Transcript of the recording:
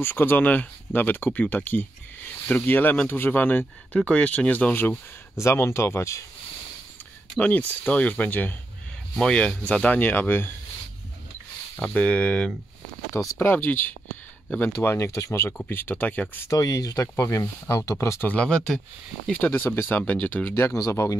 Uszkodzone, nawet kupił taki drugi element używany, tylko jeszcze nie zdążył zamontować. No nic, to już będzie moje zadanie, aby to sprawdzić. Ewentualnie ktoś może kupić to tak, jak stoi, że tak powiem, auto prosto z lawety i wtedy sobie sam będzie to już diagnozował.